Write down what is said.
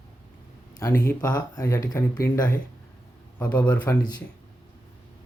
आणि ही पहा, या ठिकाणी पिंड आहे बाबा बर्फानीची.